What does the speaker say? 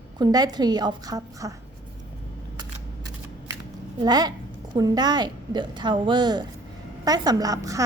คุณได้ Three of Cups ค่ะ และคุณได้ The Tower ใต้สำรับค่ะ